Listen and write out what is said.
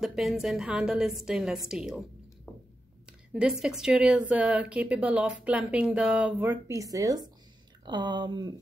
The pins and handle is stainless steel. This fixture is capable of clamping the workpieces.